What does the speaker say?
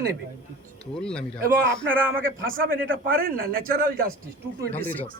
নেবে এবং আপনারা আমাকে ফাঁসাবেন, এটা পারেন না। Natural justice 226।